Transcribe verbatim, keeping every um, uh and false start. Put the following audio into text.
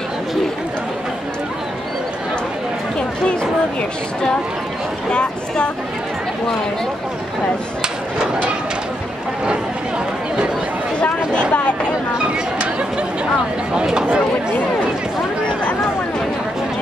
Can you please move your stuff? That stuff? Why? Because I want to be by Emma. Oh, I want to be with Emma when